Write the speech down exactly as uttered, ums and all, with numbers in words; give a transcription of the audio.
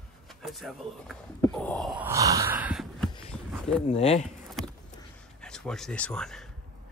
Let's have a look. Oh, getting there. Let's watch this one.